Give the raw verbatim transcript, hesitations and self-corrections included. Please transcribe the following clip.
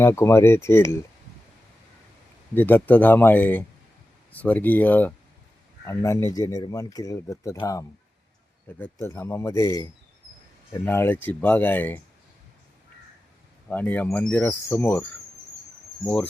कन्याकुमारी येथील जे दत्तधाम आहे, स्वर्गीय अण्णांनी जे निर्माण केलेलं दत्तधाम, त्या दत्तधामामध्ये नारळाची बाग आहे आणि या मंदिरासमोर मोर.